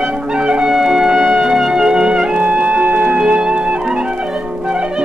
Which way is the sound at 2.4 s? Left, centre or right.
Right.